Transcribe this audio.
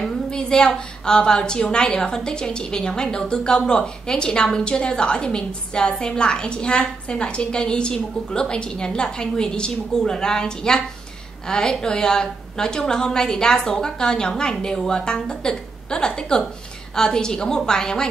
Video vào chiều nay để mà phân tích cho anh chị về nhóm ngành đầu tư công rồi. Thì anh chị nào mình chưa theo dõi thì mình xem lại anh chị ha, xem lại trên kênh Ichimoku Club, anh chị nhấn là Thanh Huyền Ichimoku là ra anh chị nhá. Đấy, rồi nói chung là hôm nay thì đa số các nhóm ngành đều tăng rất là tích cực. Thì chỉ có một vài nhóm ngành.